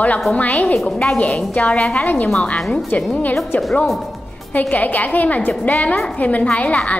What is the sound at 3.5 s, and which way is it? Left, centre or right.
Speech, left.